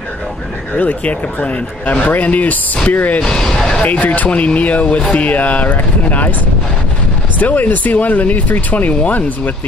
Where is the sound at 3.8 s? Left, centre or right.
Left.